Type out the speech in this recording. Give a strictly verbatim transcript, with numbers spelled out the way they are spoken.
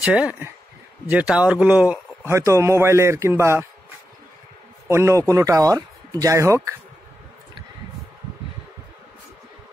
যে টাওয়ারগুলো হয়তো মোবাইলের কিংবা অন্য কোনো টাওয়ার, যাই হোক।